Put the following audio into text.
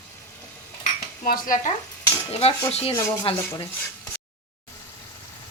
মশলাটা এবার কষিয়ে নেবো ভালো করে।